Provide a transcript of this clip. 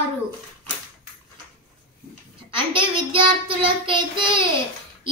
అంటే విద్యార్థులకైతే.